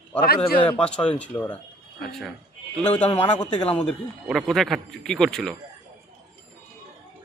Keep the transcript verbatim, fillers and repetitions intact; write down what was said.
ওরা প্রায় পাঁচ ছজন ছিল ওরা। আচ্ছা। তুলে তো আমি মানা করতে গেলাম ওদেরকে। ওরা কোথায় খাচ্ছে, কি করছিল?